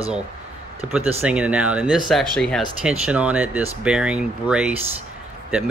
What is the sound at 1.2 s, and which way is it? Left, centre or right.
Speech, centre.